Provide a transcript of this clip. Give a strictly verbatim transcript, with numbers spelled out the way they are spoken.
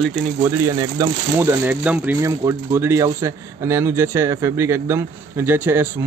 ક્વોલિટીની ગોદડી અને એકદમ સ્મૂધ અને એકદમ પ્રીમિયમ ગોદડી આવશે અને એનું જે છે એ ફેબ્રિક એકદમ જે છે એ.